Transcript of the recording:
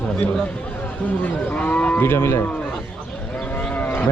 দুইটা মিলায়।